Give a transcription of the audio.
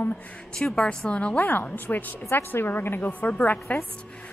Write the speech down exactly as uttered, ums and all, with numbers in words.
To Barcelona Lounge, which is actually where we're gonna go for breakfast.